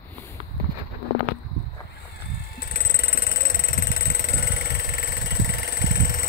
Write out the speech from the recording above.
(no speech)